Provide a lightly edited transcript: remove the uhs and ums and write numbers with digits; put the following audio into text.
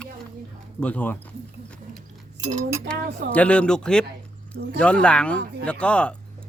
เบอร์โทร 092 อย่าลืมดูคลิป ย้อนหลังแล้วก็